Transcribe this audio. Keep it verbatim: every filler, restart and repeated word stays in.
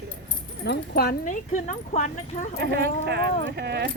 น้องขวัญนี่คือน้องขวัญนะคะโอ้โห